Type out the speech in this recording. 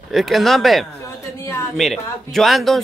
Es que no, ve. Yo tenía a mi papi. Mire, yo ando un